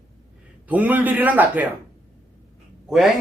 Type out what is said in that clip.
동물들이랑 같아요. 고양이.